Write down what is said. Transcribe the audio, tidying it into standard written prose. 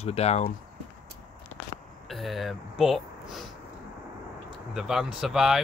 Were down, but the van survived.